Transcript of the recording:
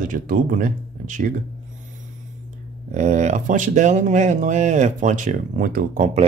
De tubo, né? Antiga. A fonte dela não é fonte muito complexa.